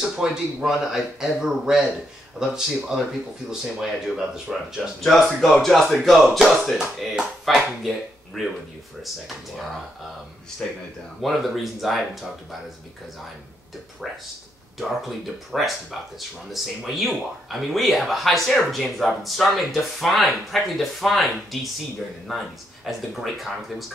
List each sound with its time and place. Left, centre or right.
0.1 s speech: centre
10.6 s speech: centre
11.1 s speech: centre
14.0 s speech: centre